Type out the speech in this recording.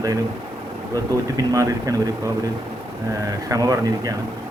എന്തായാലും തോറ്റ് പിന്മാറിയിരിക്കുകയാണ് ഇവരിപ്പോൾ. അവർ ക്ഷമ പറഞ്ഞിരിക്കുകയാണ്.